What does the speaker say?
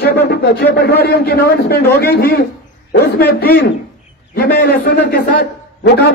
6 पटवारियों की अनाउंसमेंट हो गई थी, उसमें 3 ये मैं अहले सुन्नत के साथ।